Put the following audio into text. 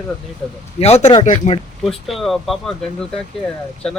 Neat ಅದು. ಯಾವ ಥರ ಅಟ್ಯಾಕ್ ಮಾಡಿ? ಫಸ್ಟ್ ಪಾಪ ಗಂಡ್ಲಕಾಕಿ ಚೆನ್ನಾಗಿ.